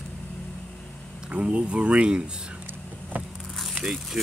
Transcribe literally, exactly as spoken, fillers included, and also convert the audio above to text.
And Wolverines. Stay tuned.